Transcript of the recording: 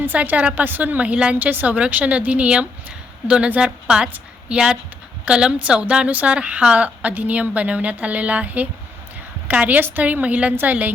हिंसाचारापासून महिलांचे संरक्षण अधिनियम 2005, यात कलम 14 अनुसार हा अधिनियम बनवण्यात आलेला आहे. कार्यस्थळी महिलांचा लैंगिक.